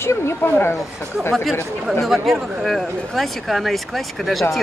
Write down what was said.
Мне понравился, кстати. Во-первых, классика, она есть классика, даже те,